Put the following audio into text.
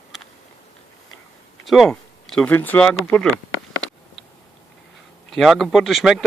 So, so viel zur Hagebutte. Die Hagebutte schmeckt